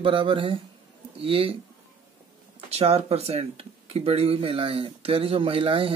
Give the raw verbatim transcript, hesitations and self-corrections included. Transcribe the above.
बराबर है, ये चार परसेंट की बढ़ी हुई महिलाएं हैं। तो यानी जो महिलाएं हैं।